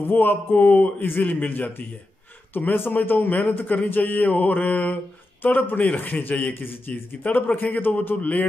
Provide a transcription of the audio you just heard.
वो आपको इजीली मिल जाती है। तो मैं समझता हूँ मेहनत करनी चाहिए और तड़प नहीं रखनी चाहिए किसी चीज़ की। तड़प रखेंगे तो वो तो लेट।